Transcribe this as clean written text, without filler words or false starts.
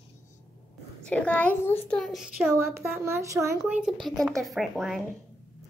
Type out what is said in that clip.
So guys, this don't show up that much, so I'm going to pick a different one.